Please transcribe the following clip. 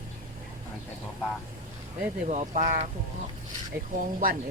อะไรแต่บ่อปลา ไม่ใช่บ่อปลาพวกเขาไอ้คลองบ้าน